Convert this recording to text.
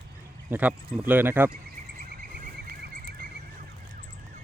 นะครับหมดเลยนะครับ